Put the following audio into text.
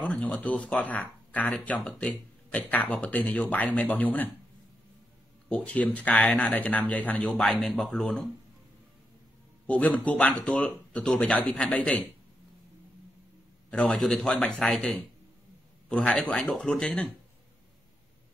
ខ្ញុំអត់ទទួលស្គាល់ថាការរៀបចំប្រទេសកិច្ចការរបស់ប្រទេសនយោបាយនឹងមិនមែនរបស់ខ្ញុំណាពួកឈាមឆ្កែណាដែលចំណាំនិយាយថានយោបាយមិនមែនរបស់ខ្លួននោះពួកវាមិនគួរបានទទួលប្រយោជន៍ពីផែនដីទេរងអយុត្តិធម៌បាច់ស្រែកទេព្រោះហេតុអីពួកឯងដកខ្លួនចេញហ្នឹង។